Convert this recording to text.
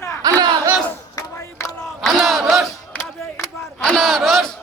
আনারস। সবাই বলো। আনারস। যাবে এবার। আনারস।